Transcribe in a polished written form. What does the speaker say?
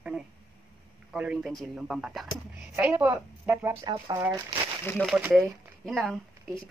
Ano eh, coloring pencil, yung pambata. So, ayun na po. That wraps up our video for today. Yun lang. Basic.